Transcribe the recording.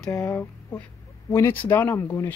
When it's done, I'm going to